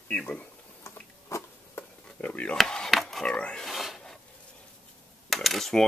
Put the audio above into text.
Even. There we go. Alright. Now this one.